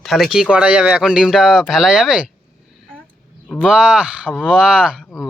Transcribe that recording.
তাহলে কি করা যাবে এখন? ডিমটা ফেলা যাবে? বাহ বাহ।